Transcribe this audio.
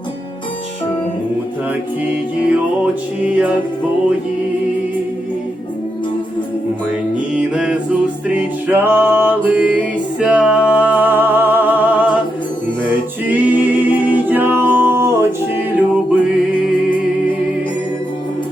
Чому такі очі, як твої, мені не зустрічалися, не ті я очі любив.